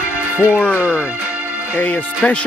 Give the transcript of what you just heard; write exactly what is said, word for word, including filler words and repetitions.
For a special.